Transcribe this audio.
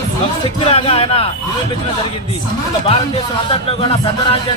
ఒక శక్తిలాగా ఆయన నిరూపించడం జరిగింది. ఒక భారతదేశం అంతట్లో కూడా పెద్ద రాజ్యం.